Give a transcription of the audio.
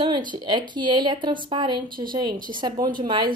É que ele é transparente, gente. Isso é bom demais.